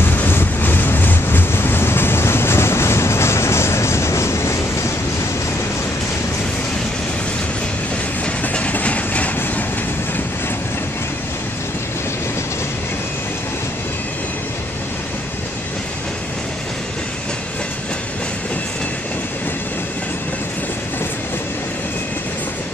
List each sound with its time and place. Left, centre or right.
0.0 s vehicle: left
8.4 s train: left